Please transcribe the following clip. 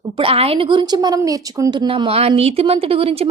ఇప్పుడు ఆయన గురించి మనం నేర్చుకుంటున్నాము, ఆ నీతిమంతుడి గురించి.